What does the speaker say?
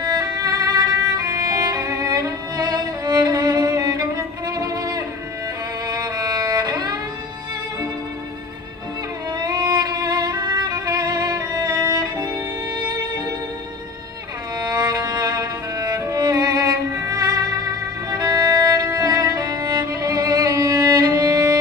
(no speech)